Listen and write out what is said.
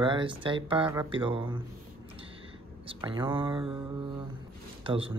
Este iPad rápido. Español, Estados Unidos.